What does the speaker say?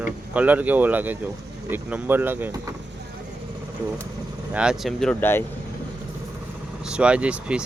Colour કેવો લાગે જો, એક નંબર લાગે ને. તો આ છે મિત્રો ડાય સ્વાદિષ્ટ ફિશ.